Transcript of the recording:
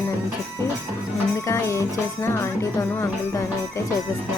అని చెప్పి ముందుగా ఏది చేసినా ఆంటీతోనూ అంకుల్తోనూ అయితే చేపిస్తున్నారు.